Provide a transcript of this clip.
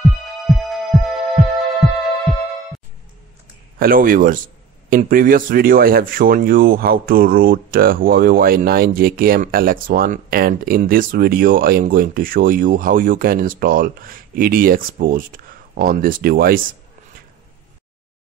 Hello viewers, in previous video I have shown you how to root Huawei Y9 JKM LX1, and in this video I am going to show you how you can install EDXposed on this device.